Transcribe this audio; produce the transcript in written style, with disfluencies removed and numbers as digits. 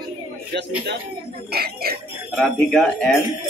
Radhika N.